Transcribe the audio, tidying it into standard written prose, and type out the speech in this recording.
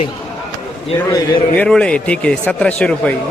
वेरुळे. ठीक आहे, 1700 रुपये.